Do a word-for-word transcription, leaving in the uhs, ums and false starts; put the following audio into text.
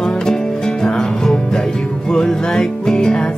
I hope that you would like me as.